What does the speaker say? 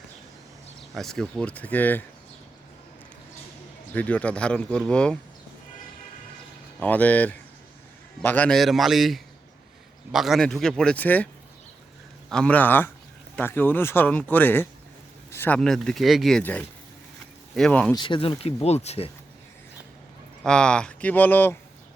আজকে উপর থেকে ভিডিওটা ধারণ করব। আমাদের বাগানের মালি বাগানে ঢুকে পড়েছে, আমরা তাকে অনুসরণ করে সামনের দিকে এগিয়ে যাই এবং সেজন্য কি বলছে, কি বলো?